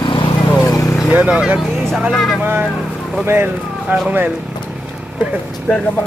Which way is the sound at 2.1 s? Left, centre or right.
Centre.